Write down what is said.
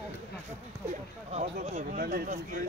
На летний.